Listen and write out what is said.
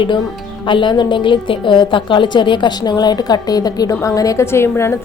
ഇടും, അല്ലാന്നുണ്ടെങ്കിൽ തക്കാളി ചെറിയ കഷ്ണങ്ങളായിട്ട് കട്ട് ചെയ്തൊക്കെ ഇടും. അങ്ങനെയൊക്കെ ചെയ്യുമ്പോഴാണ്.